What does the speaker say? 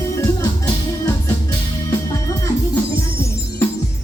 ผู้หลอกแต่เพียงหลอกสุดฝันของอายที่ไผเป็นนางเอก